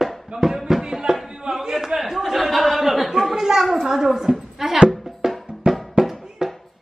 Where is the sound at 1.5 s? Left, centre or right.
Centre.